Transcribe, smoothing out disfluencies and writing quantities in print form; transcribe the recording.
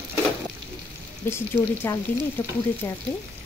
বেশি জোরে জাল দিলে এটা পুড়ে যাবে।